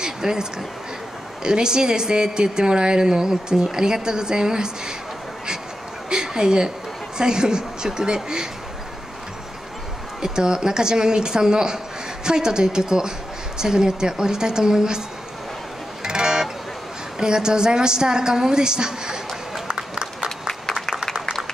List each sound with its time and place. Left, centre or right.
0.0 s a woman's voice: centre
6.0 s a sound: centre
7.2 s a woman's voice: centre
10.2 s a woman's voice: centre
16.0 s music: centre
17.2 s a woman's voice: centre
19.7 s run: right